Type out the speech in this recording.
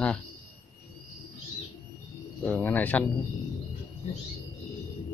Ha. Cái này xanh.